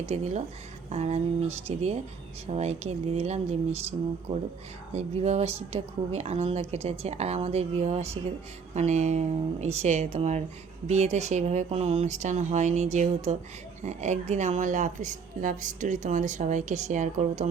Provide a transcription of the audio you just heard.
কেটে দিল, আর আমি মিষ্টি দিয়ে সবাইকে দিয়ে দিলাম যে মিষ্টি মুখ করুক। এই বিবাহবার্ষিকীটা খুবই আনন্দ কেটেছে। আর আমাদের বিবাহবার্ষিকী মানে ইসে তোমার বিয়েতে সেইভাবে কোনো অনুষ্ঠান হয়নি যেহেতু, হ্যাঁ, একদিন আমার লাভ স্টোরি তোমাদের সবাইকে শেয়ার করবো।